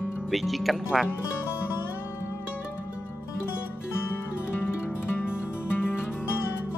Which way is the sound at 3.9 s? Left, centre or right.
Left.